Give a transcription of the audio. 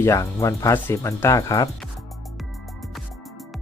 อย่าง OnePlus 10 Ultra ครับ